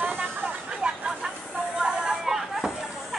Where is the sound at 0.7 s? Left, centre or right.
Centre.